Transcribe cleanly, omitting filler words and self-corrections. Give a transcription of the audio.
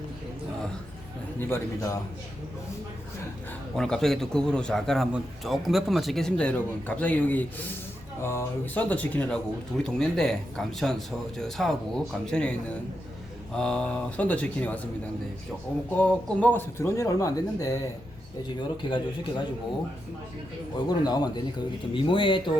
아, 니발입니다. 오늘 갑자기 또 급으로 잠깐 한번 조금 몇 분만 찍겠습니다, 여러분. 갑자기 여기 썬더 치킨이라고 우리 동네인데 감천 사하구 감천에 있는 썬더 치킨에 왔습니다. 근데 조금 꼭 먹었어요. 들어온 지는 얼마 안 됐는데 지금 이렇게 해가지고 시켜가지고 얼굴은 나오면 안 되니까 여기 또 미모에 또.